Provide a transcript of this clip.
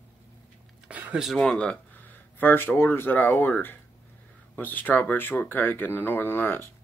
This is one of the first orders that I ordered, was the strawberry shortcake and the Northern Lights.